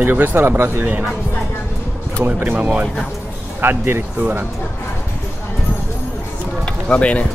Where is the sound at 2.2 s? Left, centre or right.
Right.